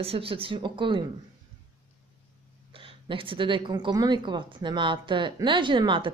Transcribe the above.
Se před svým okolím. Nechcete teď komunikovat, nemáte, ne, že nemáte.